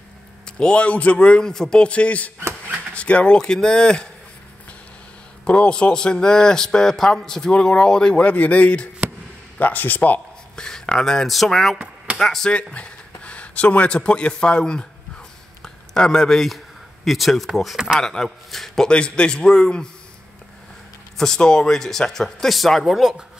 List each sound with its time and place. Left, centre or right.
0.5 s a man's voice: centre
5.4 s a man's voice: centre
10.5 s speech: centre
11.7 s a sound: centre
12.2 s speech: centre
12.7 s speech: left
15.6 s a sound: centre
17.7 s speech: centre
18.0 s a man's voice: centre
18.9 s a man's voice: centre
21.2 s a man's voice: centre